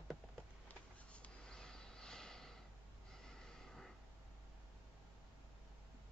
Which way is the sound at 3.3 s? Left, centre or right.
Centre.